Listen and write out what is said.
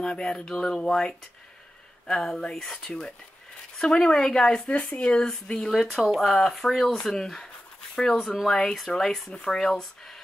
I've added a little white lace to it. So anyway, guys, this is the little frills and lace, or lace and frills.